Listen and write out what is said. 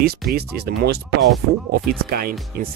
This beast is the most powerful of its kind in